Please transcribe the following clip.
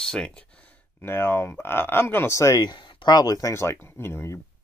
Sink. Now, I'm going to say probably things like, you know, you